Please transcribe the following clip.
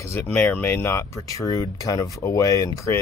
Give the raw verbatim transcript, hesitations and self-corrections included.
'Cause it may or may not protrude kind of away and create